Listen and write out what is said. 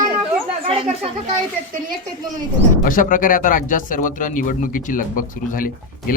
गाडेकर काका काय येतात, त्यांनी एकटेच म्हणून इथे. अशा प्रकारे आता राज्यात सर्वत्र निवडणुकीची लगबग सुरू झाली. गेल्या.